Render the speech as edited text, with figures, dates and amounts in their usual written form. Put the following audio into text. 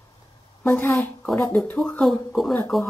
Mang thai có đặt được thuốc không cũng là câu hỏi.